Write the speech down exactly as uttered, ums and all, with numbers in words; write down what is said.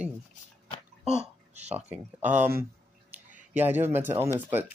Oh, shocking. Um, yeah, I do have mental illness, but